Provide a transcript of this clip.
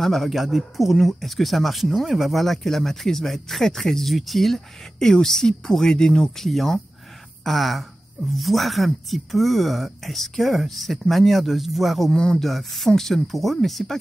On va regarder pour nous, est-ce que ça marche ou non? Et on va voir là que la matrice va être très très utile et aussi pour aider nos clients à voir un petit peu est-ce que cette manière de se voir au monde fonctionne pour eux, mais c'est pas